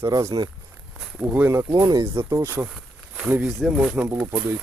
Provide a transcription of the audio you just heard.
Різні угли наклони із-за того, що не везде можна було подойти.